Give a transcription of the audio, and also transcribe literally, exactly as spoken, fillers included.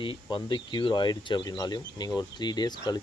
வந்து க்யூர் ஆகிடுச்சு அப்படின்னாலையும் நீங்கள் ஒரு த்ரீ டேஸ் கழிச்சு.